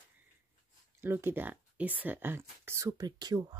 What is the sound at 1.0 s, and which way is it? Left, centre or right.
Speech, right.